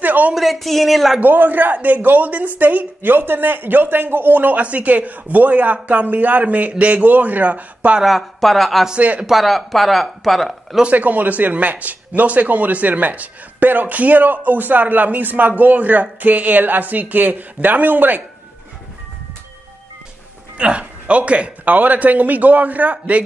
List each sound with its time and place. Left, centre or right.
0.0 s a sound: right
0.3 s speech: centre
1.2 s speech: right
8.0 s speech: centre
8.9 s speech: right
9.2 s speech: centre
10.8 s speech: right
20.5 s speech: right